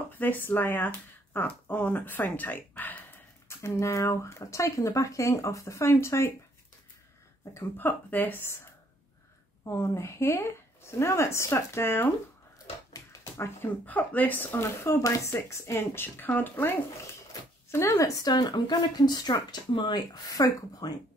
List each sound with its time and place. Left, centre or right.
0.2 s speech: left
3.4 s speech: left
7.7 s speech: left
9.7 s speech: left
13.2 s speech: left
17.6 s speech: left
18.2 s speech: left
20.2 s speech: left